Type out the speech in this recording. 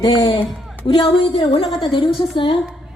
네, 우리 어머니들 올라갔다 내려오셨어요?